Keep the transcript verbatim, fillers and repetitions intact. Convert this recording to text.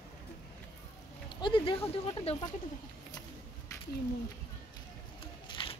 ওদের দেখো, দেখো, ওটা দাও, পাকেটে দেখো। ইমু।